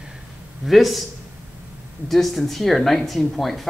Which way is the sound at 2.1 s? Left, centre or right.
Centre.